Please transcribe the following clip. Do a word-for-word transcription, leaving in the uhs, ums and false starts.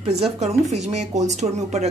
Preserve करूँगी, fridge में cold store में ऊपर।